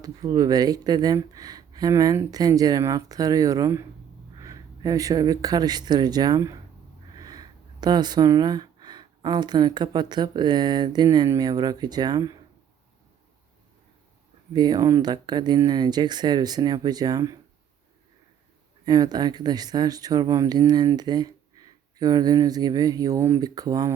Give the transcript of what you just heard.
Pul biber ekledim. Hemen tencereme aktarıyorum. Ve şöyle bir karıştıracağım. Daha sonra altını kapatıp dinlenmeye bırakacağım. Bir 10 dakika dinlenecek, servisini yapacağım. Evet arkadaşlar, çorbam dinlendi. Gördüğünüz gibi yoğun bir kıvam.